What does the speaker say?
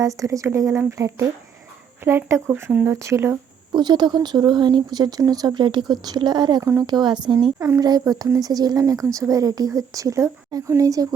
বাস ধরে চলে গেলাম ফ্ল্যাটে। ফ্ল্যাটটা খুব সুন্দর ছিল। পুজো তখন শুরু হয়নি, পুজোর জন্য সব রেডি করছিল আর এখনও কেউ আসেনি। আমরাই প্রথম এসেছিলাম, এখন সবাই রেডি হচ্ছিল। এখন এই যে।